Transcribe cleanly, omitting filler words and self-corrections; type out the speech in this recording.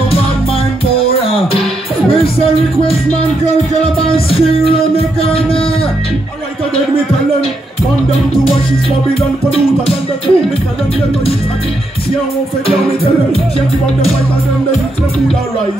Bad mind boy. Special request man, girl, by skill on the corner. Alright, again, me tell them, burn down to ashes, Babylon polluted and the boom, me tell them, get the youth. See how I fed down, me tell them, she give up the fight again, the youth, the Buddha rise.